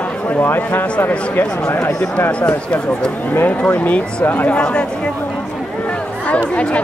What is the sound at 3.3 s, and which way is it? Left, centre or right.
Speech, left.